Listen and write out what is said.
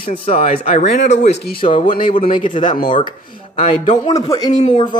Decent size. I ran out of whiskey, so I wasn't able to make it to that mark. I don't want to put any more